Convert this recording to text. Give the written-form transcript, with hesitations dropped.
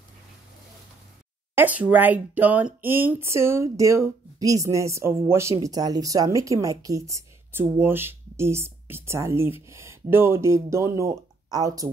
Let's right down into the business of washing bitter leaf. So I'm making my kids to wash this bitter leaf, though they don't know how to.